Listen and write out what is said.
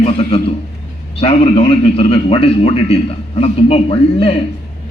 ಎಂಬತಕ್ಕದ್ದು ಸಾಹೇಬ್ರ ಗಮನಕ್ಕೆ ನೀವು ತರಬೇಕು. What is OTT ಅಂತ. ಅಣ್ಣ, ತುಂಬ ಒಳ್ಳೆ.